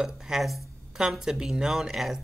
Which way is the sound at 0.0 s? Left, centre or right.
Centre.